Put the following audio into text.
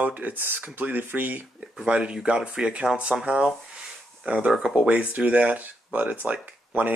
It's completely free, provided you got a free account somehow. There are a couple ways to do that, but it's like 1